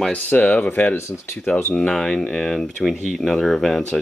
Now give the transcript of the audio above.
My Sev, I've had it since 2009, and between heat and other events, I